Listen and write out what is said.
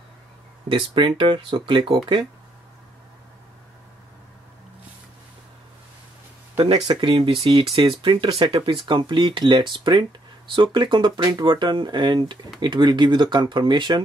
this printer. So click OK. The next screen we see it says printer setup is complete, let's print. So click on the print button and it will give you the confirmation.